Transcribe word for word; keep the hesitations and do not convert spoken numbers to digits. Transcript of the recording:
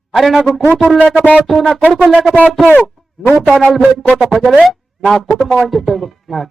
అరే నాకు కూతురు లేకపోవచ్చు, నా కొడుకులు లేకపోవచ్చు, నూట నలభై ఐదు కోట్ల ప్రజలే నా కుటుంబం అని చెప్పాడు.